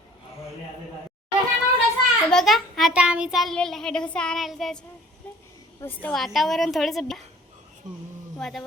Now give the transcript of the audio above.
हे बघा, आता आम्ही चाललेलो आहे डोसा आणायला. त्याच्या मस्त वातावरण, थोडंसं वातावरण.